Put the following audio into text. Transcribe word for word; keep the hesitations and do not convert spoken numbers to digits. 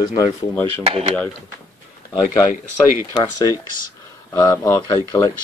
There's no full motion video. Okay, Sega Classics, um, Arcade Collection.